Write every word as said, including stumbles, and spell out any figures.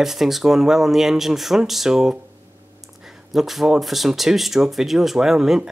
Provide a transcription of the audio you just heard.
Everything's going well on the engine front, so look forward for some two-stroke videos. Well,